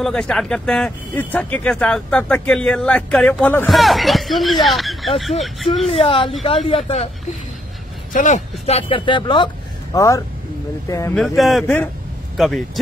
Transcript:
लोग स्टार्ट करते हैं इस छक्के के साथ। तब तक के लिए लाइक करिए, फॉलो करिए। सुन लिया, सुन लिया, निकाल दिया था। चलो स्टार्ट करते हैं ब्लॉग और मिलते हैं फिर कभी।